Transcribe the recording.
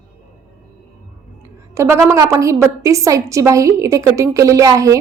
तर बघा, मग आपण ही 32 साईजची बाही इथे कटिंग केलेली आहे.